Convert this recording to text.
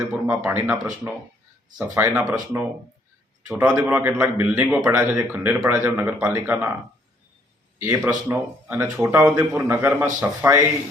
છોટાઉદેપુરમાં પાણીના પ્રશ્નો, સફાઈના પ્રશ્નો, છોટાઉદેપુરમાં કેટલાક બિલ્ડિંગો પડ્યા છે જે ખંડેર પડ્યા છે નગરપાલિકાના, એ પ્રશ્નો અને છોટાઉદેપુર નગરમાં સફાઈ.